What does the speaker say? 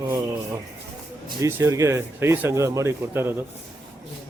DC ಅವ್ರಿಗೆ ಸಹಿ ಸಂಗ್ರಹ ಮಾಡಿ ಕೊಡ್ತಾ ಇರೋದು.